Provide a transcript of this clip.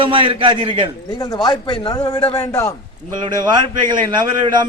இருக்காதீர்கள். நீங்கள் இந்த வாய்ப்பை நழுவ விட வேண்டாம். உங்களுடைய வாய்ப்புகளை நவர விடாமல்.